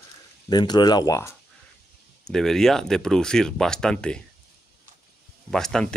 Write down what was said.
Dentro del agua debería de producir bastante, bastante.